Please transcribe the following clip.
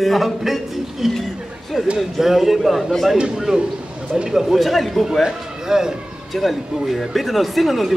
Apetiki. Yeba, nabandi bulo, nabandi. Otiaka liboko, tiaka liboko ya beta na senga no.